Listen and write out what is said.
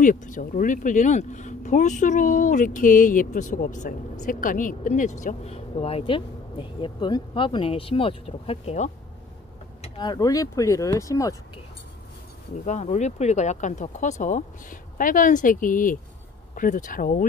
예쁘죠. 롤리폴리는 볼수록 이렇게 예쁠 수가 없어요. 색감이 끝내주죠. 이 아이들 네, 예쁜 화분에 심어주도록 할게요. 자, 롤리폴리를 심어줄게요. 여기가 롤리폴리가 약간 더 커서 빨간색이 그래도 잘 어울려.